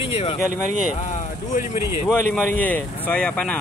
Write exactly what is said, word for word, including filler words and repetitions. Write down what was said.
Ringgit bang. Tiga lima ringgit. Ah, dua lima ringgit. Dua lima ringgit. Soya panas.